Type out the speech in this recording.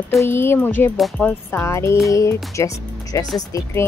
तो ये मुझे बहुत सारे ड्रेसेस दिख रहे।